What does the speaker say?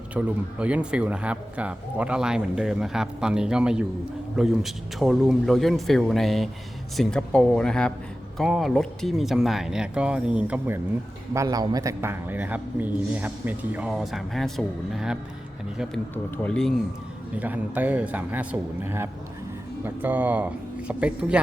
โชว์รูม Royal Enfield นะครับ กับ What อะไรเหมือนเดิมนะครับ ตอนนี้ก็มาอยู่ โชว์รูม Royal Enfield ในสิงคโปร์นะครับ ก็รถที่มีจำหน่ายเนี่ยก็จริงๆก็เหมือนบ้านเราไม่แตกต่างเลยนะครับ มีนี่ครับ Meteor 350 นะครับ อันนี้ก็เป็นตัว Touring นี่ก็ Hunter 350 นะครับ แล้วก็สเปคทุกอย่าง